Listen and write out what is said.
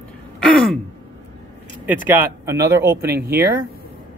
It's got another opening here.